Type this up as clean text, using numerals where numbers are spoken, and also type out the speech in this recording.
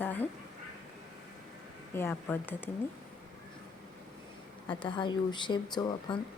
आहे या पद्धतीने. आता हा यू शेप जो आपण